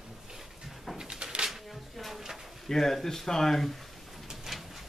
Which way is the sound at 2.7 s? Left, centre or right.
Centre.